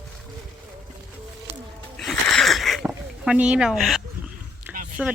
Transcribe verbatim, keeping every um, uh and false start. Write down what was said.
วันนี้เรา สวัส